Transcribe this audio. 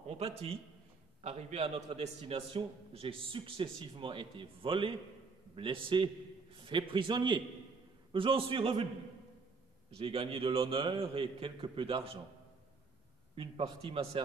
On pâtit. Arrivé à notre destination, j'ai successivement été volé, blessé, fait prisonnier. J'en suis revenu. J'ai gagné de l'honneur et quelque peu d'argent. Une partie m'a servi.